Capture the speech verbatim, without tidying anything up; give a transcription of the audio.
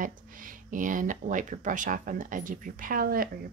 And wipe your brush off on the edge of your palette or your